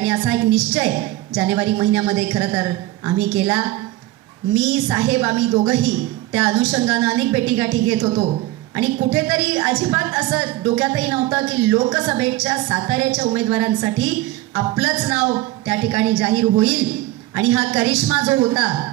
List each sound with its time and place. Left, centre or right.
0.0 s a woman's voice: centre
8.1 s a woman's voice: centre
8.7 s a woman's voice: centre